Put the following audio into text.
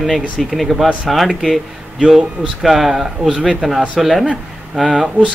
सीखने के बाद सांड के जो उसका उज़्व तनासुल है ना, उस।